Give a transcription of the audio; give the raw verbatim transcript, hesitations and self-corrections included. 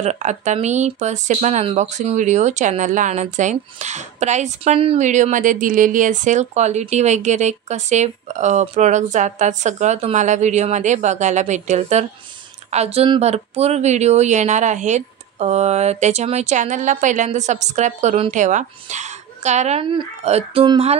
आता मी पर्सचे पण unboxing video चॅनलला आणत जाईन. प्राईस पण व्हिडिओमध्ये दिलेली असेल, क्वालिटी वगैरे कसे प्रोडक्ट जातात सगळं तुम्हाला व्हिडिओमध्ये बघायला भेटेल. तर अजून भरपूर व्हिडिओ येणार आहेत, त्याच्यामुळे चॅनलला पहिल्यांदा सबस्क्राईब करून ठेवा, कारण तुम्हाला.